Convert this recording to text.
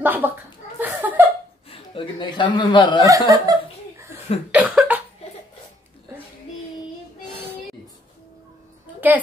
محبق. قلنا لك من مرة. كاس.